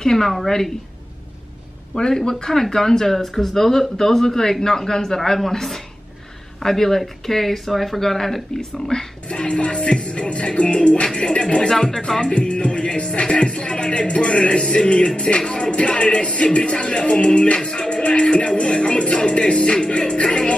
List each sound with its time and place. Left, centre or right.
0.0 s speech: centre
2.0 s speech: centre
9.3 s music: left
11.1 s speech: centre
11.3 s music: left
11.7 s speech: centre
12.2 s music: left
16.5 s speech: left